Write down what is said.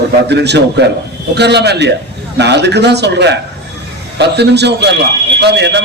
ஒரு 10 நிமிஷம் உட்காரலாம். உட்காரலாமா இல்லையா? நான் அதுக்கு தான் சொல்றேன். 10 நிமிஷம் உட்காரலாம். உட்கார்ந்து என்ன